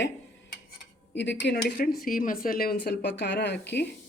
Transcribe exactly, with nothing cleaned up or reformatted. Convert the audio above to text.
ಇದಕ್ಕೆ ನೋಡಿ ಫ್ರೆಂಡ್ಸ್, ಈ ಮಸಾಲೆ ಒಂದು ಸ್ವಲ್ಪ ಖಾರ ಹಾಕಿ.